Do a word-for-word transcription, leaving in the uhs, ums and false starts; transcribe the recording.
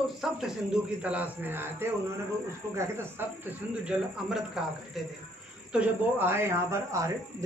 सप्त सिंधु की तलाश में आए थे। उन्होंने वो उसको क्या कहते हैं, सप्त सिंधु जल अमृत कहा करते थे। तो जब वो आए यहाँ पर आर्य।